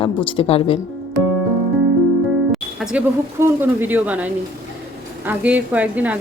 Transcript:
বুঝতে পারবেন। আজকে বহুক্ষণ কোনো ভিডিও বানাইনি। আগে কয়েকদিন আগে।